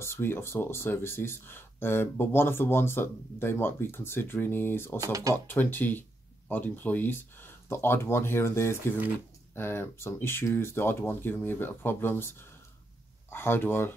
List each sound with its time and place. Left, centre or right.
0.0 s speech: left
5.0 s speech: right
5.3 s speech: left